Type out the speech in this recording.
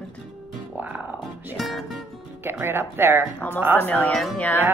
Wow. Yeah. Get right up there. That's almost awesome. A million, yeah.